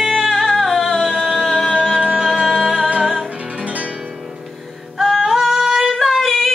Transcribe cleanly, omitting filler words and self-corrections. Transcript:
Al.